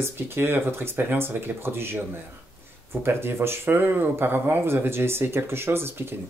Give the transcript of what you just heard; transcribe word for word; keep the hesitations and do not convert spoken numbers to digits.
Expliquer votre expérience avec les produits Géomer. Vous perdiez vos cheveux auparavant, vous avez déjà essayé quelque chose, expliquez-nous.